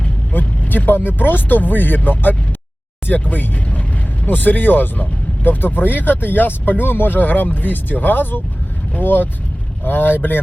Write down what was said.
Ну, типа, не просто вигідно, а як вигідно. Ну, серйозно. Тобто проїхати я спалю, може, грам 200 газу. От. Ай, блін.